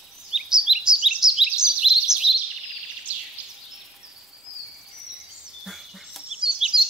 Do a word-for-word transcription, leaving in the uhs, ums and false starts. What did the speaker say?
(no speech)